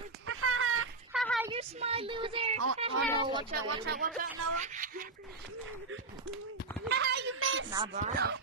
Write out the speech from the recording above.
Ha ha ha, you're smart loser. Oh no, watch out, watch out, watch out, Noah. Haha, you missed. Nah, bro.